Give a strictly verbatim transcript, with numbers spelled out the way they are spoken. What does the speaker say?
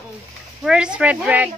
Where's Red Red?